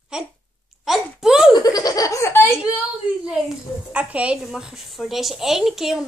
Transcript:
Het boek! Ik wil niet lezen. Oké, dan mag je voor deze ene keer.